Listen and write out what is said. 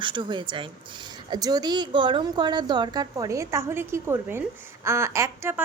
নষ্ট হয়ে যায়। যদি গরম করার দরকার পড়ে তাহলে কি করবেন, একটা।